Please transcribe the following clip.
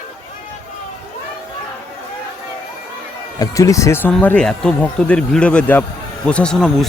Actually শেষ সোমবারে এত ভক্তদের ভিড় হবে যা প্রশাসনও বুঝতে।